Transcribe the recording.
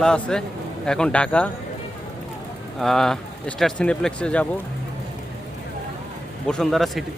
আছে। এখন ঢাকা স্টার সিনেপ্লেক্সে যাব, বসুন্ধরা সিটি।